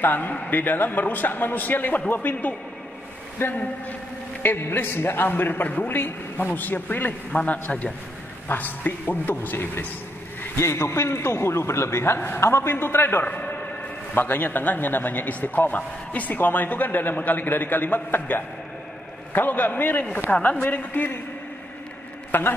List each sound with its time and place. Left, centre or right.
0.0 s speech: left
3.4 s speech: left
10.6 s a man's voice: left
13.2 s a sound: left
14.1 s a man's voice: left
22.3 s speech: left